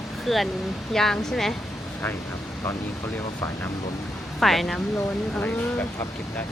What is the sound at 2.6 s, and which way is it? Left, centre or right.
Speech, left.